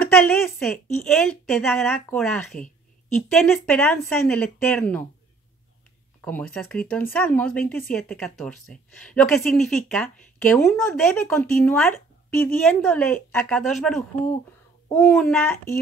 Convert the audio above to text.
Fortalece y Él te dará coraje, y ten esperanza en el Eterno, como está escrito en Salmos 27:14, lo que significa que uno debe continuar pidiéndole a Kadosh Baruj Hu una y